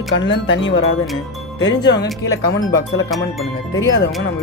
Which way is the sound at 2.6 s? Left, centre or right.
Centre.